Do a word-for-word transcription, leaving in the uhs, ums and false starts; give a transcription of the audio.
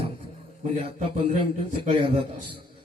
सांगतो. म्हणजे आता पंधरा मिनिटं, सकाळी अर्धा तास.